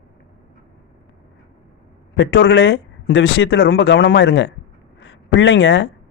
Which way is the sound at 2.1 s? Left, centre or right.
Left.